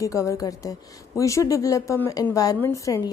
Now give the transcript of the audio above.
के कवर करते हैं। We should develop environment friendly।